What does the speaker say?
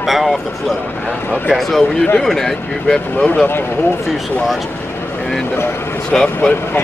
Bow off the float. Okay. So when you're doing that, you have to load up the whole fuselage and stuff. But on